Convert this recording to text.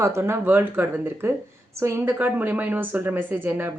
பார்த்தோன்னா world card வந்திருக்கு. So இந்த கார்டு மூலியமாக யூனிவர்ஸ் சொல்கிற மெசேஜ் என்ன?